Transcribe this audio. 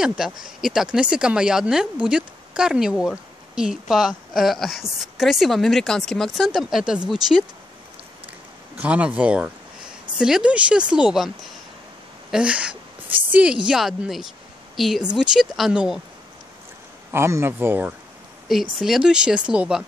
Итак, насекомоядное будет carnivore. И с красивым американским акцентом это звучит Carnivore. Следующее слово всеядный. И звучит оно Omnivore. И следующее слово.